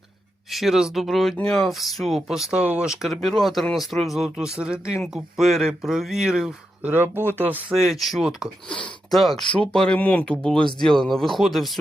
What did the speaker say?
Ще раз доброго дня. Все, поставив ваш карбюратор, настроїв золоту серединку, перепровірив. Работа, все чітко. Так, що по ремонту було зроблено? Виходить все.